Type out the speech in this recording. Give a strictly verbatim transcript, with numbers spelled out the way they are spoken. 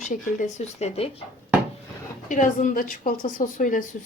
Bu şekilde süsledik. Birazını da çikolata sosuyla süsledik.